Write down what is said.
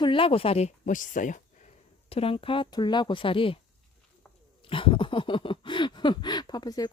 툴라 고사리 멋있어요. 트랑카 툴라 고사리. 봐보세요.